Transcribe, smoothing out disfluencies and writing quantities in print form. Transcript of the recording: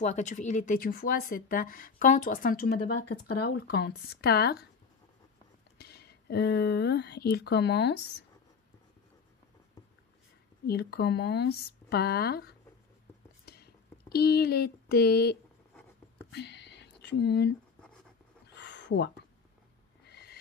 Fois كتشوف il était une fois, c'est un conte. واصلا نتوما دابا كتقراو ال conte, car il commence par il était une fois.